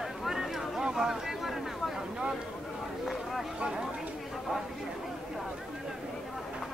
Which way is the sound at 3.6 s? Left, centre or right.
Right.